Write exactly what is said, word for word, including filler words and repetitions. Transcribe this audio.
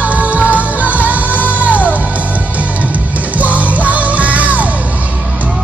Wow, wow, wow.